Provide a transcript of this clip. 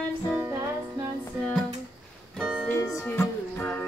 I've asked myself, is this who I